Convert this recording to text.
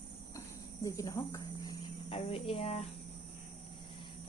যি কি নহওক, আৰু এয়া।